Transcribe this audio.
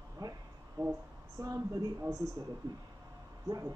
right, of somebody else's property, right?